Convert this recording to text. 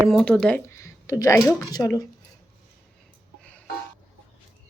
মতো দেয়। তো যাই হোক, চলো।